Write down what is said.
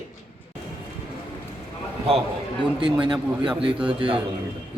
हो. 2-3 महिन्यापूर्वी आपल्या इथं जे